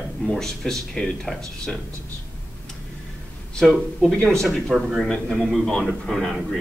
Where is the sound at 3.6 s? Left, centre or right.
Centre.